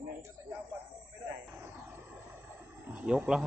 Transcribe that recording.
ยกแล้ว